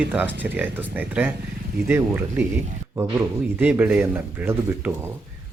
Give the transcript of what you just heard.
ಆಶ್ಚರ್ಯ ಆಯಿತು ಸ್ನೇಹಿತರೆ. ಇದೇ ಊರಲ್ಲಿ ಒಬ್ಬರು ಇದೇ ಬೆಳೆಯನ್ನು ಬೆಳೆದು ಬಿಟ್ಟು.